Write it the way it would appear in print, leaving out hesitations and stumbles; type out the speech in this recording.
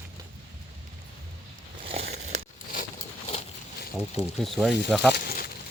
สองตุ่มสวยๆอีกแล้วครับ